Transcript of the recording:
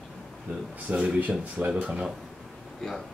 The salivation, saliva coming out. Yeah.